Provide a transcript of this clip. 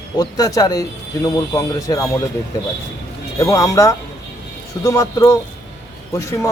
অত্যাচার এই তৃণমূল কংগ্রেসের আমলে দেখতে পাচ্ছি। এবং আমরা শুধুমাত্র পশ্চিমবঙ্গ।